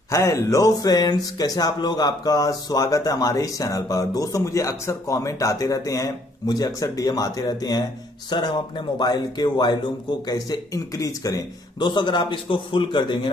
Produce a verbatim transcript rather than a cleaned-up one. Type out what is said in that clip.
Hello friends, कैसे आप लोग? आपका स्वागत है हमारे इस चैनल पर। दोस्तों, मुझे अक्सर कमेंट आते रहते हैं, मुझे अक्सर डी एम आते रहते हैं, सर हम अपने मोबाइल के वॉल्यूम को कैसे इंक्रीज करें। दोस्तों, अगर आप इसको फुल कर देंगे।